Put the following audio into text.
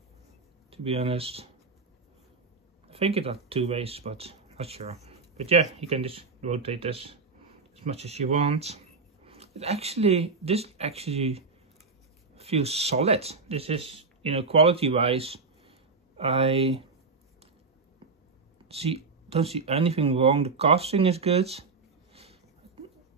To be honest, I think it are two ways, but not sure. But yeah, you can just rotate this as much as you want. This actually feels solid. This is, you know, quality wise, I don't see anything wrong. The casting is good.